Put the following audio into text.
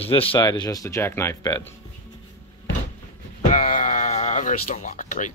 This side is just a jackknife bed. Where's the lock? Right